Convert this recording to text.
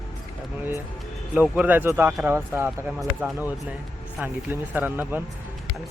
त्यामुळे लवकर जायचं होतं 11 वाजता. आता काय मला जाणं होत नाही, सांगितलं मी सरांना पण आणि.